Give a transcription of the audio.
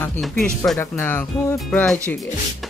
Aking finished product ng whole fried chicken.